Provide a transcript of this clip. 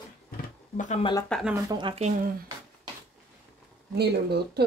Baka malata naman tong aking niluluto.